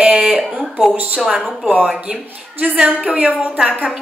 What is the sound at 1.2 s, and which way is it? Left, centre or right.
Speech, centre.